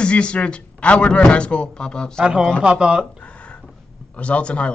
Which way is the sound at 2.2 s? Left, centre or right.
Centre.